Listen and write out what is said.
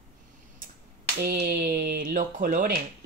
Los colores.